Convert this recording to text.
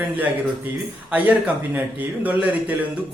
Friendly ಆಗಿರೋ TV, higher ಕಂಪನಿಯ TV. ಒಂದು ಒಳ್ಳೆ ರೀತಿಯಲ್ಲಿ ಒಂದು.